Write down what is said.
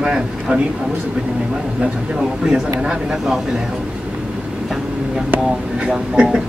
มากตอนนี้ความรู้สึกเป็นยังไงบ้างหลังจากที่เราเปลี่ยนสถานะเป็นนักร้องไปแล้ว ยังมอง